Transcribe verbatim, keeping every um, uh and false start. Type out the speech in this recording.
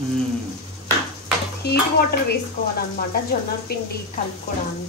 Heat water వేసుకోవాలన్నమాట జొన్న పిండి కలుపుకోవడానికి.